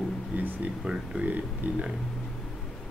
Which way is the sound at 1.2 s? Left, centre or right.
Right.